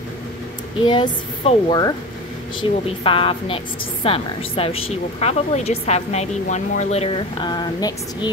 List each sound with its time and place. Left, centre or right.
0.8 s a woman's voice: left